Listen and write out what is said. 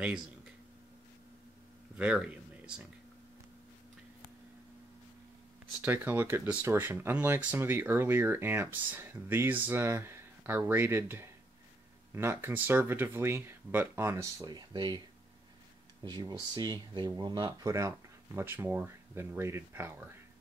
Amazing. Very amazing. Let's take a look at distortion. Unlike some of the earlier amps, these are rated not conservatively, but honestly. They, as you will see, they will not put out much more than rated power.